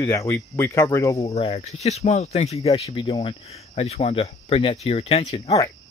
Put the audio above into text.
Do that. We cover it over with rags. It's just one of the things you guys should be doing. I just wanted to bring that to your attention. All right.